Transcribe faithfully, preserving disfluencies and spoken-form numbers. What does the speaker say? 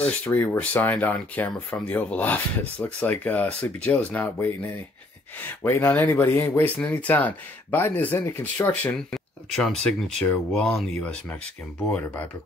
First three were signed on camera from the Oval Office. Looks like uh, Sleepy Joe's not waiting any, waiting on anybody. He ain't wasting any time. Biden is ending construction of Trump's signature wall on the U S Mexican border by